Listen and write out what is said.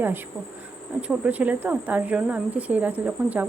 আসবো। ছোটো ছেলে তো, তার জন্য আমি কি সেই রাস্তায় যখন যাব।